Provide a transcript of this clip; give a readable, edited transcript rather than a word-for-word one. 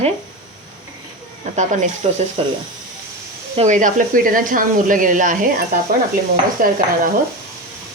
आता आपण next process करूया. हे बघा, इथे आपलं पीठ आहे ना छान मुरलं गेलेलं आहे. आता आपण आपले मोमोज तयार करणार आहोत.